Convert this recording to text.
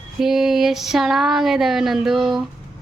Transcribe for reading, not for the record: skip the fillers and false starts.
ಏ, ಎಷ್ಟು ಚೆನ್ನಾಗಿದ್ದಾವೆ ನಂದು.